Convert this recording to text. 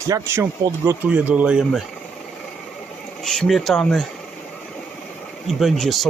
Jak się podgotuje, dolejemy śmietany i będzie.